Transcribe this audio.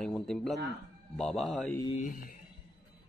Munting vlog. Bye-bye!